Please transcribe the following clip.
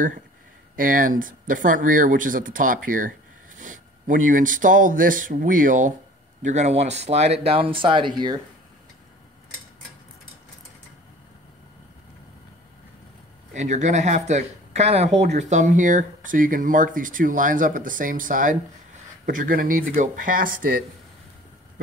And the front rear, which is at the top here. When you install this wheel, you're going to want to slide it down inside of here. And you're going to have to kind of hold your thumb here so you can mark these two lines up at the same side. But you're going to need to go past it.